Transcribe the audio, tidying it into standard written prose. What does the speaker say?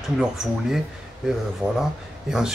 Tous leurs volets, voilà. Et ensuite,